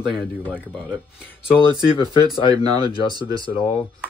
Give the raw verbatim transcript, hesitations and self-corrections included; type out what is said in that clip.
Thing I do like about it. So let's see if it fits. I have not adjusted this at all.